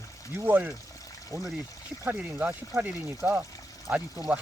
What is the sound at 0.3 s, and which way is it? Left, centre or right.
Speech, right.